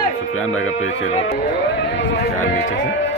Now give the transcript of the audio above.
सुफियान भाई का पेच है, चार नीचे से।